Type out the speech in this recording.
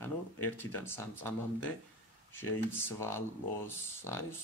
ანუ 1-დან 3 წამამდე შეიცვალოს. აი.